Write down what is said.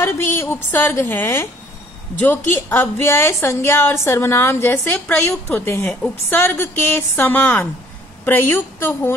भी उपसर्ग हैं जो कि अव्यय, संज्ञा और सर्वनाम जैसे प्रयुक्त होते हैं। उपसर्ग के समान प्रयुक्त।